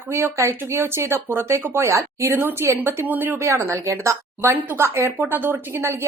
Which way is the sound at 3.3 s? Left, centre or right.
Right.